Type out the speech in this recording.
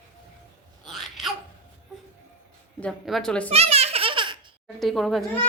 যাও, এবার চলে এসেছি। একটাই করো কাজ।